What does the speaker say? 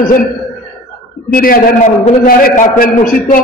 দুনিয়াদার মানুষ বলে, আরে কাকরাইল মসজিদ তো।